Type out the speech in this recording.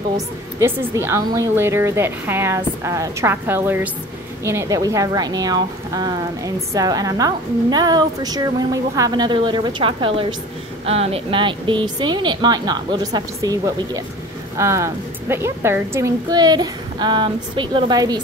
This is the only litter that has tricolors in it that we have right now. And I don't know for sure when we will have another litter with tricolors. It might be soon, it might not. We'll just have to see what we get. But yep, they're doing good. Sweet little babies.